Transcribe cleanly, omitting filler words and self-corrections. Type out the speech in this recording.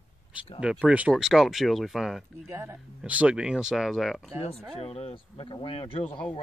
The prehistoric scallop shells we find. You got it. And suck the insides out. That's right. Sure does. Make a round, drills a hole.